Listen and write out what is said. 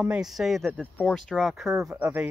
Some may say that the force draw curve of a